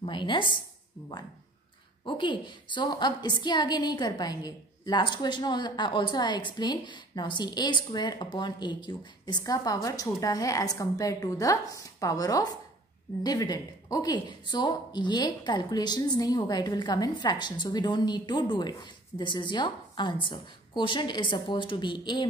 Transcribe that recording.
Minus 1. Okay, so अब इसके आगे नहीं कर पाएंगे. Last question also I explain. Now see, a square upon a cube, इसका power छोटा है as compare to the power of dividend. Okay, so ये calculations नहीं होगा, it will come in fraction, so we don't need to do it. This is your answer. Quotient is supposed to be a.